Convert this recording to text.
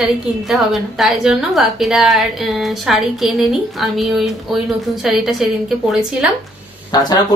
শাড়ি কিনতে হবে না, তাই জন্য বাপিরা আর শাড়ি কেনেনি। আমি ওই নতুন শাড়িটা সেদিনকে পরেছিলাম। তাছাড়া।